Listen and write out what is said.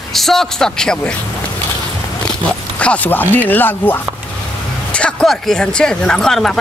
शौकसँ खेबै। खसुआ दिन लगुआ ठक्कर केहन छै जेना घरमे।